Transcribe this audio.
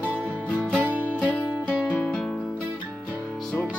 Såg.